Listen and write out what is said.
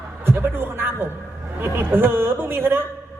เดี๋ยวไปดูคณะผม เออมึงมีคณะ